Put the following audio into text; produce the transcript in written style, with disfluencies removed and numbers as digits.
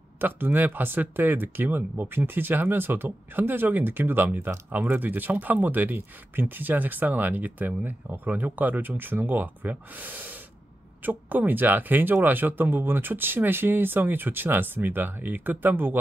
딱 눈에 봤을 때의 느낌은 뭐 빈티지 하면서도 현대적인 느낌도 납니다. 아무래도 이제 청판 모델이 빈티지한 색상은 아니기 때문에 그런 효과를 좀 주는 것 같고요. 조금 이제 개인적으로 아쉬웠던 부분은 초침의 시인성이 좋지는 않습니다. 이 끝단부가